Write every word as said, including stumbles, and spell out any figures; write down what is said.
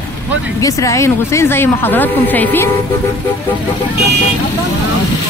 جسر عين غصين زي ما حضراتكم شايفين.